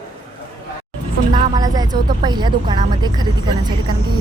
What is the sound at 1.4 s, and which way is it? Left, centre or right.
Speech, centre.